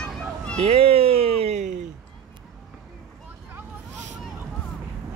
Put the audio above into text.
耶！